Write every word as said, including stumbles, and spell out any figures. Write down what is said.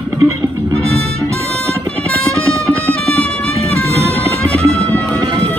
(no speech)